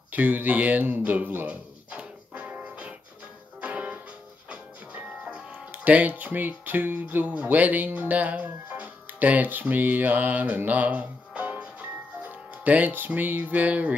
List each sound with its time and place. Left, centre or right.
0.1 s a sound: right
3.6 s music: centre
4.5 s speech: centre